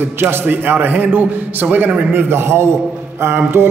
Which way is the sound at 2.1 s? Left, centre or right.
Right.